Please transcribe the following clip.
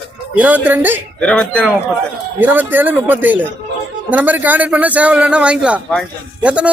22 27 37. 27 37. இந்த நம்பருக்கு கான்டாக்ட் பண்ண சேவல் வேணா வாங்கிக்கலாம். வாங்கிக்கலாம். எத்தனை?